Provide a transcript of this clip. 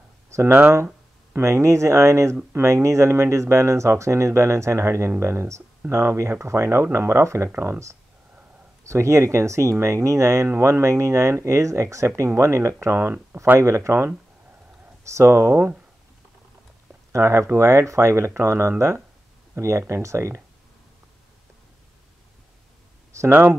So now manganese element is balanced, oxygen is balanced, and hydrogen is balanced. Now we have to find out number of electrons. So here you can see manganese ion, one manganese ion is accepting one electron, 5 electron. So I have to add 5 electron on the reactant side. So now